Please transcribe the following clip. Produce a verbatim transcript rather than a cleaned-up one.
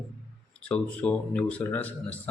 ચૌદસો નેવું સરેરાશ અને.